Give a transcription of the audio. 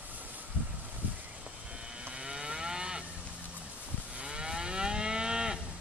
(no speech)